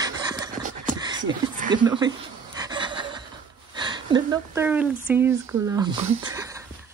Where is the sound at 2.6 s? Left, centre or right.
Centre.